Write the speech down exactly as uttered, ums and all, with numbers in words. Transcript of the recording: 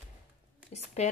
Espera.